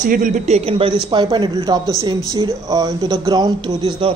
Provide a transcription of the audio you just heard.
Seed will be taken by this pipe and it will drop the same seed into the ground through this the